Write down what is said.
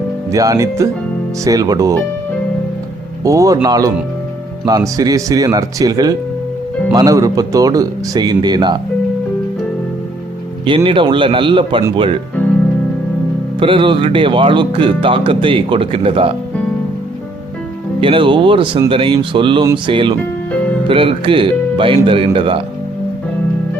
தியானித்து செயல்படுவோம். ஒவ்வொரு நாளும் நான் சிறிய சிறிய நற்செயல்கள் மன விருப்பத்தோடு செய்கின்றேனா? என்னிடம் உள்ள நல்ல பண்புகள் பிறருடைய வாழ்வுக்கு தாக்கத்தை கொடுக்கின்றதா? எனது ஒவ்வொரு சிந்தனையும் சொல்லும் செயலும் பிறருக்கு பயன் தருகின்றதா?